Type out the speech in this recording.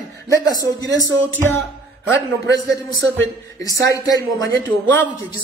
Legacy ogirese otya? Kakati no President Museveni, it's high time omanye nti obwavu.